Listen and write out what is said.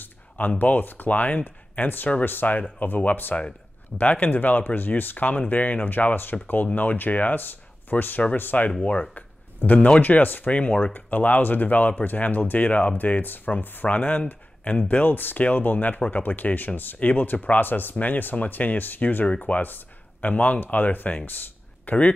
On both client and server side of the website. Backend developers use common variant of JavaScript called Node.js for server-side work. The Node.js framework allows a developer to handle data updates from front-end and build scalable network applications able to process many simultaneous user requests, among other things. Career.